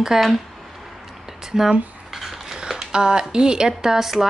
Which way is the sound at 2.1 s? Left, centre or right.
Centre.